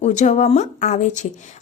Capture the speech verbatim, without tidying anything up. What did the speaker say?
ઉજવવામાં આવે છે.